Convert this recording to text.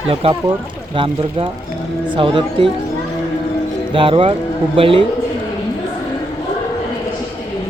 Lokapur, Ramdurg, Savadatti, Dharwad, Hubballi.